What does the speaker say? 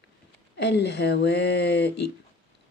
الهواء.